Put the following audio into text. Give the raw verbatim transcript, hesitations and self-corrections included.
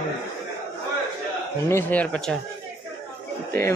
उन्नीस हजार पचास।